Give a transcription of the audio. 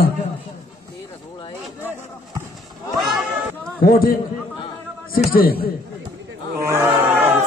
14-16.